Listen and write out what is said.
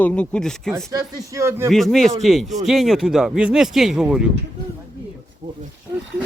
Ну куди А зараз ще одне поставлю Візьми, скинь, скинь отуда, візьми, скинь, говорю.